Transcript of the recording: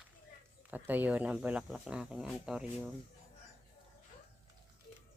Patuyo na ang bulaklak ng aking anthurium.